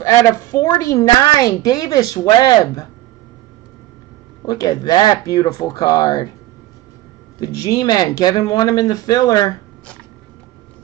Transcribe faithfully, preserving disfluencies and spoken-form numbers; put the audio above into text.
At a forty-nine, Davis Webb. Look at that beautiful card. The G-Man. Kevin won him in the filler.